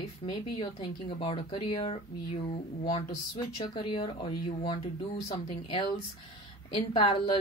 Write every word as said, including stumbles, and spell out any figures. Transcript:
Maybe you're thinking about a career, you want to switch a career, or you want to do something else in parallel.